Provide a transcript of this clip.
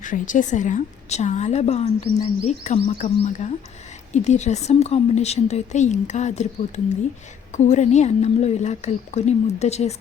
Try చేశారా? చాలా బాగుంటుందండి, కమ్మ కమ్మగా. ఇది రసం కాంబినేషన్తో అయితే ఇంకా అదిరిపోతుంది. కూరని అన్నంలో ఇలా కలుపుకొని ముద్ద.